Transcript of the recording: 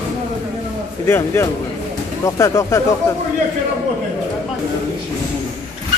Идем, идем. To'xta, to'xta, to'xta.